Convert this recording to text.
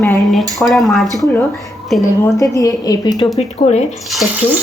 Marinate করা মাছগুলো তেলের মধ্যে দিয়ে এপিট ওপিট করে একটু।